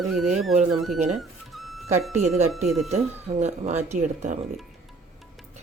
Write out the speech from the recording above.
ഇതേപോലെ നമുക്കിങ്ങനെ കട്ട് ചെയ്തിട്ട് അങ്ങ് മാറ്റിയെടുത്താൽ മതി.